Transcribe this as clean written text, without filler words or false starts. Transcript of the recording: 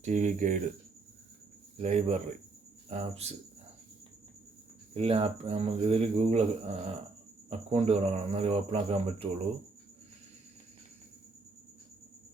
TV guide, library, apps, എല്ലാ app. നമുക്കിതിൽ Google account തുടങ്ങണം, എന്നാലേ ഓപ്പൺ ആക്കാൻ പറ്റുള്ളൂ.